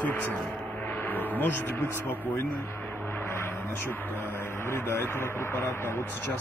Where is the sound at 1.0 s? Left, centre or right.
Left.